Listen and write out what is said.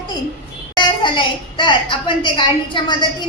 तयार झालंय, तर आपण ते गाळणीच्या मदतीने.